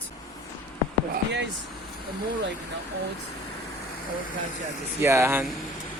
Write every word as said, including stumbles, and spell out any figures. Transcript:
But here is more like you know old, old culture. And the Yeah, and.